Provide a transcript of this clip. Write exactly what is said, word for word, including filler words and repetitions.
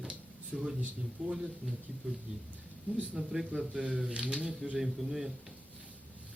Сьогоднішній погляд на ті події. Ну, ось, наприклад, е, мені дуже імпонує.